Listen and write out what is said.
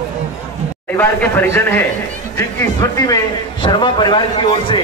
परिवार के परिजन हैं जिनकी स्मृति में शर्मा परिवार की ओर से।